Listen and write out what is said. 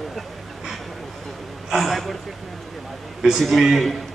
Basically.